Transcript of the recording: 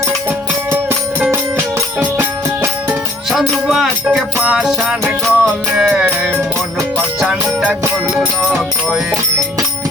সাধু বাক্যে পাষাণ গলে, মন পাষাণটা গলল কই।